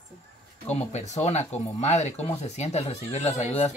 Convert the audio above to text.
Como persona, como madre, ¿cómo se siente al recibir las ayudas?